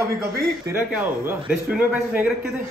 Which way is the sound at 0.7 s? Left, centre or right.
Centre.